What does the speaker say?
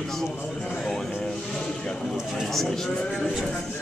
Going ham. You got the little green section up there.